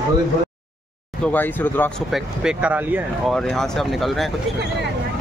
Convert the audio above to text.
तो गाइस रुद्राक्ष को पैक करा लिया है और यहाँ से अब निकल रहे हैं कुछ।